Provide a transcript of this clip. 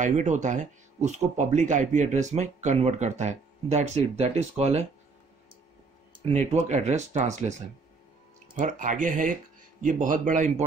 Private होता है उसको public IP address में कन्वर्ट करता है। That's it, that is called है network address translation. और आगे है एक, ये बहुत बड़ा इंपॉर्टेंट।